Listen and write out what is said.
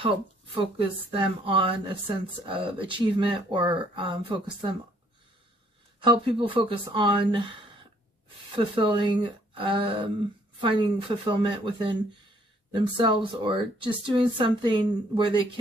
Help focus them on a sense of achievement, or help people focus on fulfilling, finding fulfillment within themselves, or just doing something where they